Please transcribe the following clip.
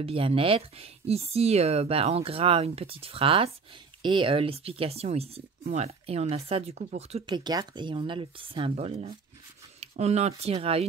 Bien-être. Ici, en gras, une petite phrase et l'explication ici. Voilà. Et on a ça du coup pour toutes les cartes et on a le petit symbole là. On en tirera une.